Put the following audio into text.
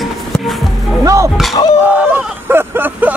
Non.